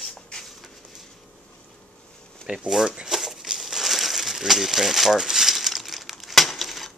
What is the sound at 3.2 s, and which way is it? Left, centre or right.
Crumpling, centre.